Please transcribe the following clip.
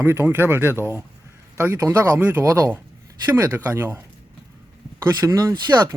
아무리 돈 개발돼도 딸기 종자가 아무리 좋아도 심어야 될 거 아니요. 그 심는 씨앗.